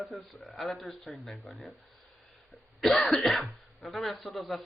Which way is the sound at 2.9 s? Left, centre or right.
Centre.